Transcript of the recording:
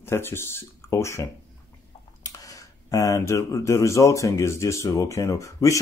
Tethys Ocean. And the resulting is this volcano, which